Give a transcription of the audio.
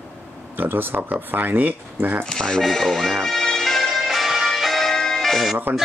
เราทดสอบกับไฟล์นี้นะฮะไฟล์วิดีโอนะครับ จะเห็นว่าค่อน